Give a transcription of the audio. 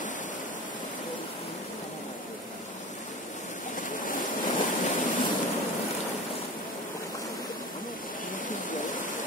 (no speech)